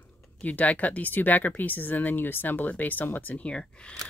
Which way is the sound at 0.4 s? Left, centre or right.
Left.